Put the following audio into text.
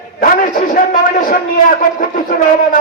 ধানের শীষের নমিনেশন নিয়ে এখন কুদ্দুসুর রহমান।